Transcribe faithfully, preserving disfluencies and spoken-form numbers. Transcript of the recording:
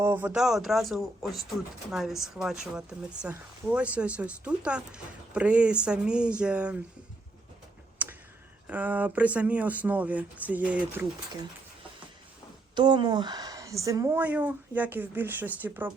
Вода одразу ось тут навіть схвачуватиметься. Ось ось ось тут, при самій, е, при самій основі цієї трубки. Тому зимою, як і в більшості